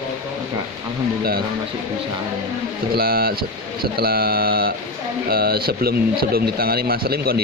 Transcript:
Agak, alhamdulillah masih bisa. Setelah sebelum ditangani Mas Lim kondisi.